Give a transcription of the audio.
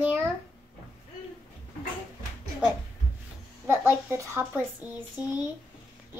There. But like the top was easy.